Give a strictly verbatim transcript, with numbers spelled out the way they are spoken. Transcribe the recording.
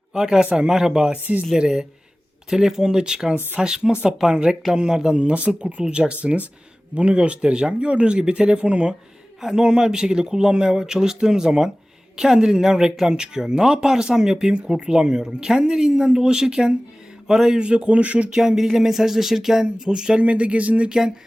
Arkadaşlar merhaba, sizlere telefonda çıkan saçma sapan reklamlardan nasıl kurtulacaksınız bunu göstereceğim. Gördüğünüz gibi telefonumu normal bir şekilde kullanmaya çalıştığım zaman kendiliğinden reklam çıkıyor. Ne yaparsam yapayım kurtulamıyorum. Kendiliğinden dolaşırken, arayüzde konuşurken, biriyle mesajlaşırken, sosyal medyada gezinirken.